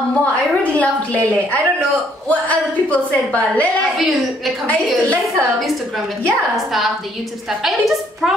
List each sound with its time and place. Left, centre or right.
0.2 s a woman's voice: centre
2.2 s a woman's voice: centre
4.0 s a woman's voice: centre
6.5 s a woman's voice: centre